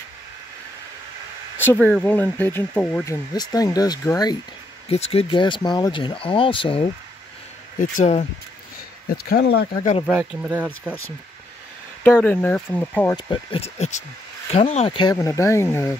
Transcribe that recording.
Sevierville and Pigeon Forge, and this thing does great. Gets good gas mileage, and also it's kind of like, I got to vacuum it out. It's got some dirt in there from the parts, but it's kind of like having a dang